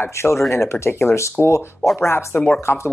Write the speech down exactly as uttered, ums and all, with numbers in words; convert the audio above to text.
Children in a particular school, or perhaps they're more comfortable.